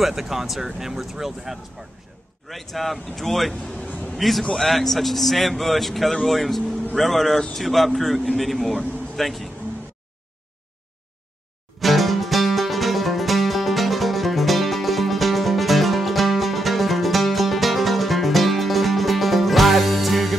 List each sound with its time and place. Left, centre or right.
0.0 s speech: centre
3.8 s a sound: left
4.1 s a man's voice: centre
11.8 s music: centre